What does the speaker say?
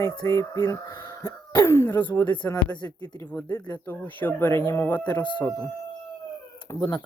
Цей епін розводиться на 10 літрів води для того, щоб реанімувати розсаду. Бо на